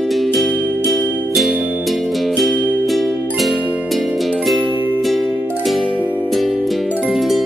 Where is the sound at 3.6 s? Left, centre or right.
Right.